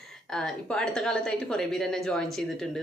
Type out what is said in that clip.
ഇപ്പോൾ അടുത്ത കാലത്തായിട്ട് കുറേ പേര് എന്നെ ജോയിൻ ചെയ്തിട്ടുണ്ട്.